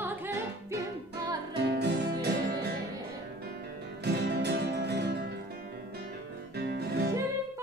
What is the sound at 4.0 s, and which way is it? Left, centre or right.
Music, right.